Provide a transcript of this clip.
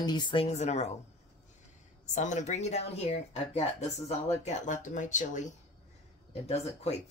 These things in a row. So I'm going to bring you down here. This is all I've got left of my chili. It doesn't quite